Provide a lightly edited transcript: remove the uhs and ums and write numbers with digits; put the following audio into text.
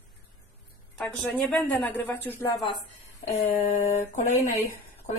Także nie będę nagrywać już dla Was kolejnej.